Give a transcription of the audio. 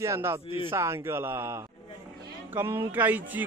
见到第三个了，金鸡之。